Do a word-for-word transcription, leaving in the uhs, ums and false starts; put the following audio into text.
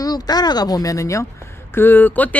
쭉 따라가 보면은요, 그 꽃대.